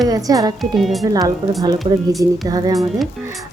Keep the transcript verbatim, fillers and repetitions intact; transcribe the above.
গেছে। আর এক পিঠ এইভাবে লাল করে ভালো করে ভেজে নিতে হবে আমাদের।